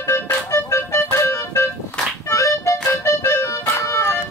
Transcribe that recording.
(no speech)